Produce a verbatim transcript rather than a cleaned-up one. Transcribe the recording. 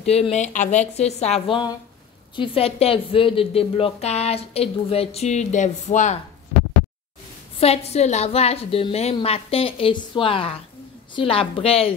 Deux mains avec ce savon, tu fais tes vœux de déblocage et d'ouverture des voies. Faites ce lavage de mains matin et soir sur la braise.